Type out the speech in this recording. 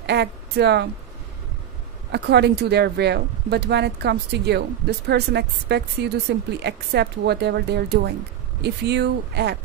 Act according to their will. But when it comes to you, this person expects you to simply accept whatever they're doing. If you act